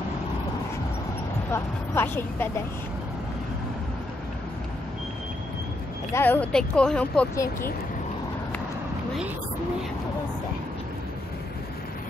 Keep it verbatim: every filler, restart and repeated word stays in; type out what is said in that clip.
Faixa de pedestre. Mas eu vou ter que correr um pouquinho aqui. Mas, né, tudo certo.